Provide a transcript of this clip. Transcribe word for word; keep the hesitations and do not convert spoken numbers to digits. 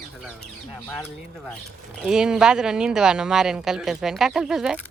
એને બાજરો નીંદવાનો મારે ને કલ્પેશભાઈ. કા કલ્પેશભાઈ?